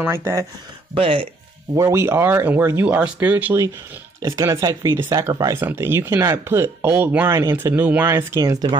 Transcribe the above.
Like that. But where we are and where you are spiritually, it's going to take for you to sacrifice something. You cannot put old wine into new wineskins, divine.